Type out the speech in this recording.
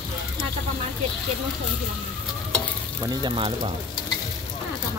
น่าจะประมาณ7 โมงครึ่งที่เรามา วันนี้จะมาหรือเปล่า น่าจะมา